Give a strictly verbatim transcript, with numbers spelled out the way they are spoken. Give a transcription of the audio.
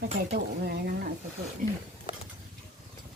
ไปใส่ตู้ไงนางหน่อยใส่ตู้